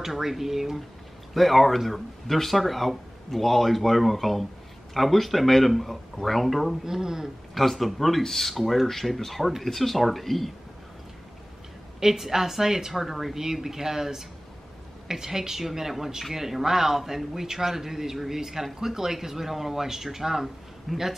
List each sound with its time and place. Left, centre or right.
0.0 s a man's voice: centre
1.3 s speech: centre
6.8 s a man's voice: centre
7.5 s speech: centre
12.0 s a man's voice: centre
20.9 s speech: centre